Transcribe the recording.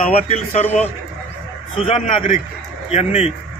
गावातील सर्व सुजाण नागरिक यांनी.